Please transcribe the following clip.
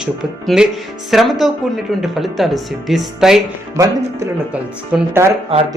చూపుతుంది. శ్రమతో కూడినటువంటి ఫలితాలు సిద్ధిస్తాయి. బంధుమిత్రులను కలుసుకుంటారు. ఆర్థిక